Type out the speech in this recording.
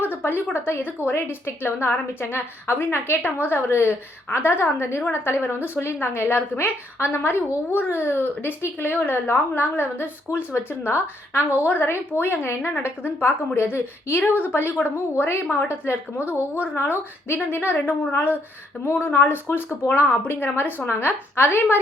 பள்ளிக்கூடத்தை எதுக்கு ஒரே டிஸ்ட்ரிக்டில் வந்து ஆரம்பித்தாங்க அப்படின்னு நான் கேட்டபோது அவர், அதாவது அந்த நிறுவன தலைவர் வந்து சொல்லியிருந்தாங்க எல்லாருக்குமே, அந்த மாதிரி ஒவ்வொரு டிஸ்ட்ரிக்ட்லேயோ இல்லை லாங்கில் வந்து ஸ்கூல்ஸ் வச்சுருந்தா நாங்கள் ஒவ்வொரு தடவையும் போய் அங்கே என்ன நடக்குதுன்னு பார்க்க முடியாது. 20 பள்ளிக்கூடமும் ஒரே மாவட்டத்தில் இருக்கும்போது ஒவ்வொரு நாளும் தினம் தினம் 2 3 நாள் 3 4 ஸ்கூல்ஸ்க்கு போகலாம் அப்படிங்கிற மாதிரி சொன்னாங்க. அதே மாதிரி.